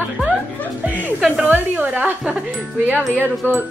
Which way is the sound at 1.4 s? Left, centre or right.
Right.